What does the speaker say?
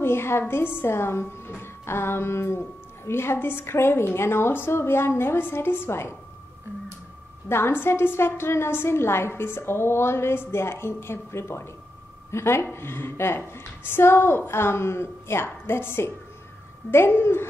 We have this craving, and also we are never satisfied. The unsatisfactoriness in life is always there in everybody, right? Mm-hmm. Right. So yeah, that's it. Then